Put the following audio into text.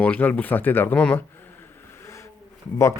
Orijinal, bu sahte derdim ama bak.